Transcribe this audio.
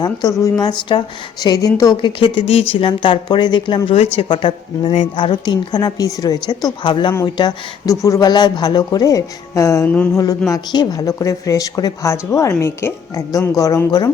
তো রুই মাছটা সেই দিন তো ওকে খেতে দিয়েছিলাম, তারপরে দেখলাম রয়েছে কটা, মানে আরও তিনখানা পিস রয়েছে। তো ভাবলাম ওইটা দুপুরবেলায় ভালো করে নুন হলুদ মাখিয়ে ভালো করে ফ্রেশ করে ভাজবো আর মেয়েকে একদম গরম গরম।